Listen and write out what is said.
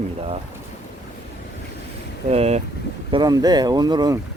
입니다. 그런데 오늘은